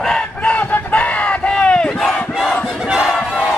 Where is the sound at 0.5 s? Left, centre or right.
Left.